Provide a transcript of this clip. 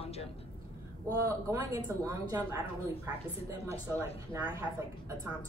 Long jump? Well, going into long jump, I don't really practice it that much. So like now I have like a time.